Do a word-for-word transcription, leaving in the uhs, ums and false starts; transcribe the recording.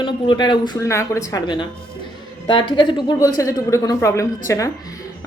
জন্য পুরোটা এরা উসুল না করে ছাড়বে না। তা ঠিক আছে, টুপুর বলছে যে টুপুরে কোনো প্রবলেম হচ্ছে না।